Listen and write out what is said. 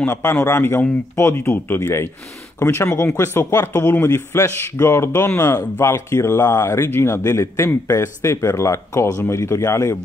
Una panoramica un po' di tutto, direi. Cominciamo con questo quarto volume di Flash Gordon, Valkyr, la regina delle tempeste, per la Cosmo Editoriale.